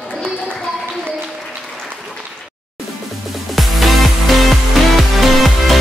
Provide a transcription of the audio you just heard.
Liebe 2.